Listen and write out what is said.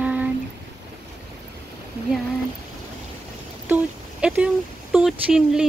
Yan. Ito yung Tu Chin Lin.